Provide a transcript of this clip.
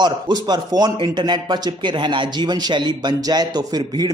और उस पर फोन इंटरनेट पर चिपके रहना जीवन शैली बन जाए तो फिर भीड़।